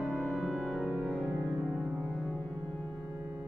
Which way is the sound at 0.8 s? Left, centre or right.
Right.